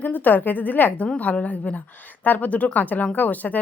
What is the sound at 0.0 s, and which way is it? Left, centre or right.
Speech, left.